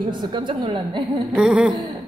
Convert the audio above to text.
그래서 깜짝 놀랐네.